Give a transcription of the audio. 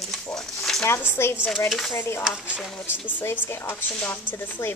Before. Now the slaves are ready for the auction, which the slaves get auctioned off to the slave.